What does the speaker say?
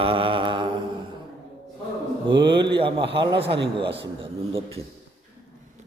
멀리 아마 한라산인 것 같습니다. 눈 덮인.